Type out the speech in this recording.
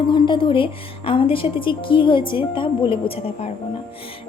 ঘন্টা ধরে আমাদের সাথে যে কী হয়েছে তা বলে বোঝাতে পারবো না।